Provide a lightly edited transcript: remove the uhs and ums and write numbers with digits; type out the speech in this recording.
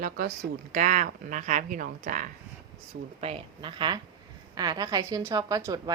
แล้วก็ 09 นะคะ พี่น้องจ๋า08 นะคะ ถ้าใครชื่นชอบก็จดไว้